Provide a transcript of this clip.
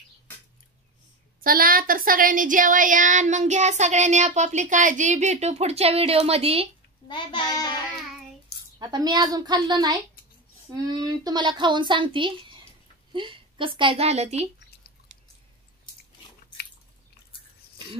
चला तर सगळ्यांनी जेवा या आणि मग घ्या सगळ्यांनी आपापली काळजी. भेटू पुढच्या व्हिडिओ मध्ये. Bye bye. आता मी अजून खाल्लं नाही, तुम्हाला खाऊन सांगती कस काय झालं ती.